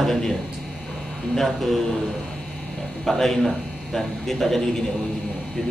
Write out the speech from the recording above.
Dia pindah ke tempat lain lah, dan dia tak jadi lagi network engineer. Dia.